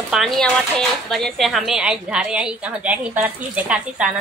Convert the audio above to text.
पानी आवत है, इस वजह से हमें आज घरे आई कहाँ जाए नहीं पड़त थी। देखा थी साना।